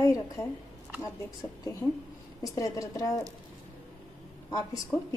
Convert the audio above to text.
ही रखा है, आप देख सकते हैं। इस तरह दरदरा आप इसको।